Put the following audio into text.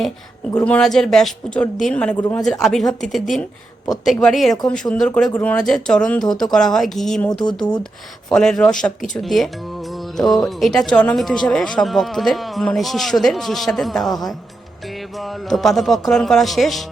গুরু মহারাজের ব্যাস পুজোর দিন, মানে গুরু মহারাজের আবির্ভাব তিথির দিন প্রত্যেকবারই এরকম সুন্দর করে গুরু মহারাজের চরণ ধৌত করা হয়, ঘি, মধু, দুধ, ফলের রস সব কিছু দিয়ে। তো এটা চরণামৃত হিসাবে সব ভক্তদের মানে শিষ্যদের শিষ্যাদের দেওয়া হয়। তো পাদপ্রক্ষালন করা শেষ।